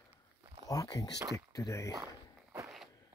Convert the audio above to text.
Walking stick today.